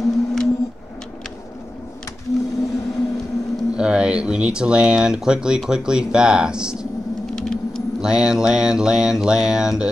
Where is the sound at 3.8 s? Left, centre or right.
Centre.